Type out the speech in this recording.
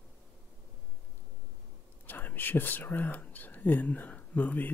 Time shifts around in movies.